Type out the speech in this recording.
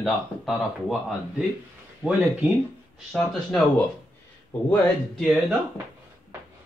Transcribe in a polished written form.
الطرف هو AD، ولكن الشرط شنو هو؟ هو هاد D هذا.